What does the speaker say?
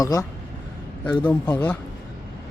ফাঁকা, একদম ফাঁকা।